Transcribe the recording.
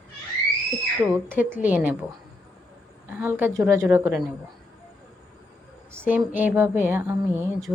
একটু থেতলিয়ে নেব, হালকা জোড়া জোড়া করে নেব। সেম এইভাবে আমি।